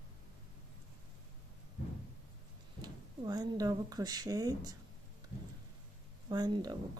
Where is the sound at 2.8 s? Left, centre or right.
Centre.